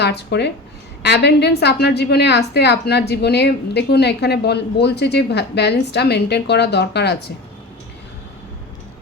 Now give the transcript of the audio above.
Search করে। Abundance আপনার জীবনে আসতে, আপনার জীবনে দেখুন এখানে বলছে যে ব্যালেন্সটা মেনটেন করা দরকার আছে।